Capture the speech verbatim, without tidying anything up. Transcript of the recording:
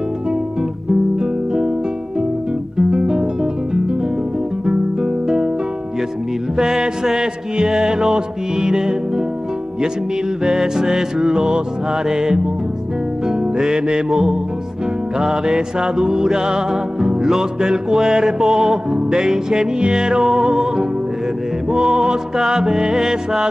Diez mil veces que los tiren, diez mil veces los haremos. Tenemos cabeza dura, los del cuerpo de ingenieros. Tenemos cabeza.